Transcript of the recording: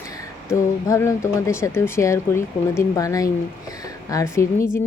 তো ভাবলাম তোমাদের সাথেও শেয়ার করি, কোনো দিন বানাইনি। আর ফিরনি।